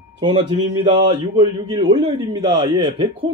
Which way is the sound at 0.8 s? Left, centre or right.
Centre.